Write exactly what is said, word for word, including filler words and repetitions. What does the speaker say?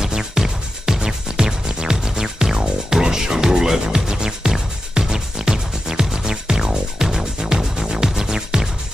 Russian roulette.